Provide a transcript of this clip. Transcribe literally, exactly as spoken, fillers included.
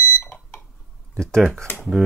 Detect. Do